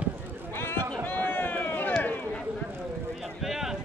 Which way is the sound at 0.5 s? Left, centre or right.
Left.